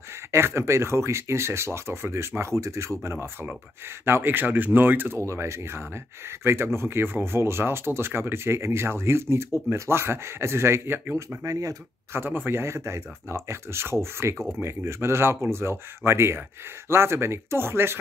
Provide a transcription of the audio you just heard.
Echt een pedagogisch incestslachtoffer dus. Maar goed, het is goed met hem afgelopen. Nou, ik zou dus nooit het onderwijs ingaan, hè. Ik weet dat ik nog een keer voor een volle zaal stond als cabaretier en die zaal hield niet op met lachen. En toen zei ik, ja jongens, maakt mij niet uit hoor. Het gaat allemaal van je eigen tijd af. Nou, echt een schoolfrikke opmerking dus. Maar de zaal kon het wel waarderen. Later ben ik toch les